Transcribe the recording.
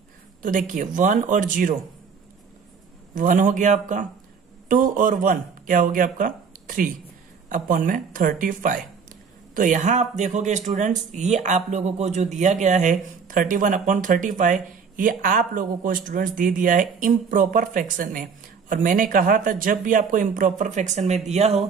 तो देखिए 1 और 0 1 हो गया आपका, 2 और 1 क्या हो गया आपका 3 अपॉन में 35। तो यहाँ आप देखोगे स्टूडेंट्स, ये आप लोगों को जो दिया गया है 31 अपॉन 35, ये आप लोगों को स्टूडेंट्स दे दिया है इम्प्रॉपर फ्रैक्शन में। और मैंने कहा था जब भी आपको इम्प्रॉपर फ्रैक्शन में दिया हो।